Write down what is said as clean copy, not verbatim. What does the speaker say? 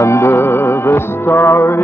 Under the starry.